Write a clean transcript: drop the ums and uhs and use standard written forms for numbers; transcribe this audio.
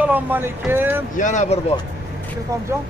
Assalomu alaykum. Yana bir bor. Ilhomjon.